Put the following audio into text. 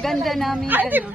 Ganda namin ano.